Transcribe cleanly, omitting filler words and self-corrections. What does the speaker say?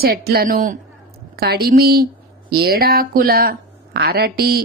చెట్లను, కడిమి, ఏడాకుల, అరటి.